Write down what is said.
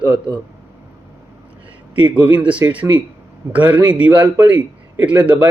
હતો. તે ગોવિંદ શેઠની ઘરની દિવાલ પડી એટલે દબાઈ.